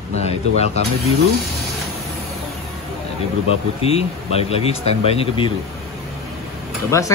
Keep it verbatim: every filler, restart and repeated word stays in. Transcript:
Nah, itu welcome-nya biru. Nah, dia berubah putih, balik lagi standby-nya ke biru. Coba.